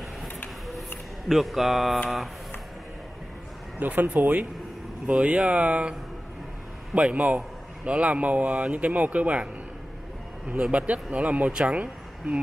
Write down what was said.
Được phân phối với 7 màu, đó là màu những cái màu cơ bản nổi bật nhất, đó là màu trắng.